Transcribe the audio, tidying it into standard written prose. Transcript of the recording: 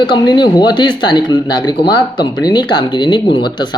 કંપનીની હોવાથી સ્થાનિક નાગરિકોમાં કંપનીની કામગીરીની ગુણવત્તા.